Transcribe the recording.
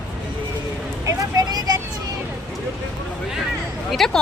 এবার বেরিয়ে যাচ্ছি। এটা।